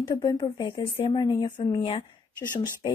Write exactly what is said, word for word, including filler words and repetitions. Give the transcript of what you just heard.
Të bëjnë për vete zemrën e një fëmije që shumë shpejt.